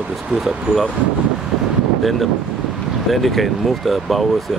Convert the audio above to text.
The screws are pulled out. Then they can move the bowels.